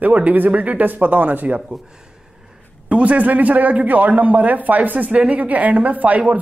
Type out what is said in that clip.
देखो divisibility test पता होना चाहिए आपको। 2 से इसलिए नहीं चलेगा क्योंकि ऑड नंबर है, 5 से इसलिए नहीं क्योंकि एंड में 5 और